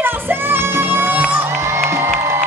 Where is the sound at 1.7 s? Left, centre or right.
Right.